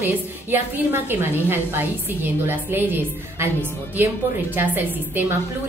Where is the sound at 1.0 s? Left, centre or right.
Right.